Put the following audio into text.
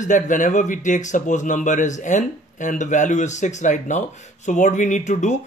That whenever we take, suppose number is n and the value is 6 right now, so what we need to do,